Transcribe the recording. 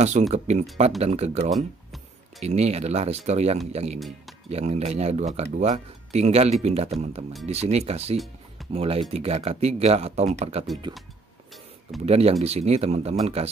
Langsung ke pin 4 dan ke ground. Ini adalah resistor yang ini, yang nilainya 2K2, tinggal dipindah teman-teman. Di sini kasih mulai 3K3 atau 4K7. Kemudian yang di sini teman-teman